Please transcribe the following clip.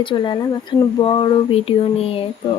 চলে এলাম এখন বড় ভিডিও নিয়ে। তো।